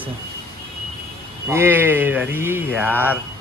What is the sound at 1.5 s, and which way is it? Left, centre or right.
Speech, centre.